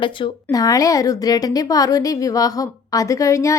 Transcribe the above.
നാളെ രുദ്രേട്ടന്റെയും പാറുവിന്റെയും വിവാഹം. അത് കഴിഞ്ഞാ.